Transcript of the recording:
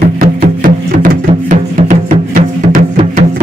(no speech)